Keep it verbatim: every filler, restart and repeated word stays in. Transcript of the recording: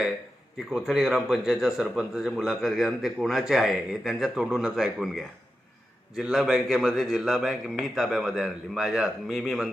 की कोथळी ग्रामपंचायतच्या सरपंचाची मुलाखत घ्या आणि ते कोणाचे आहे हे त्यांच्या तोंडूनच ऐकून घ्या. जिल्हा बँकेमध्ये जिल्हा बँक मी ताब्यामध्ये आणली, माझ्या मी मी.